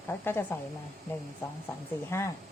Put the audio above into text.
ก็จะใส่มา1 2 3 4 5